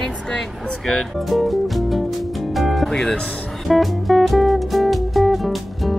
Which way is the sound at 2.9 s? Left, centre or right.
Centre.